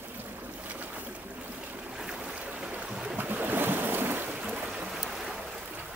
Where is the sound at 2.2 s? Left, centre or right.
Right.